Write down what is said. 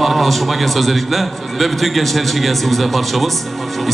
Arkadaşıma gelsin özellikle ve bütün gençler için gelsin güzel parçamız.